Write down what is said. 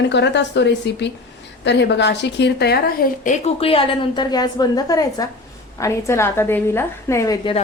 करत असतो रेसिपी. तर हे बघा, अशी खीर तयार आहे. एक उकळी आल्यानंतर गॅस बंद करायचा आणि चला आता देवीला नैवेद्य.